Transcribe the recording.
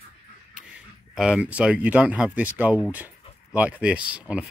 So you don't have this gold like this on a